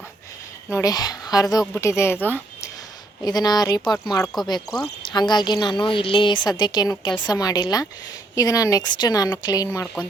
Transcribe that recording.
ನೋಡಿ, ಹರಿದೋಗ್ಬಿಟ್ಟಿದೆ ಇದು. ಇದನ್ನು ರೀಪಾಟ್ ಮಾಡ್ಕೋಬೇಕು. ಹಾಗಾಗಿ ನಾನು ಇಲ್ಲಿ ಸದ್ಯಕ್ಕೇನು ಕೆಲಸ ಮಾಡಿಲ್ಲ. ಇದನ್ನು ನೆಕ್ಸ್ಟ್ ನಾನು ಕ್ಲೀನ್ ಮಾಡ್ಕೊತೀನಿ.